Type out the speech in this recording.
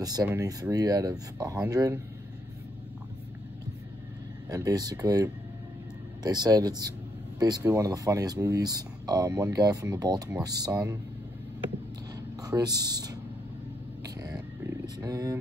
A 73 out of 100. And basically, they said it's basically one of the funniest movies. One guy from the Baltimore Sun, Chris, can't read his name.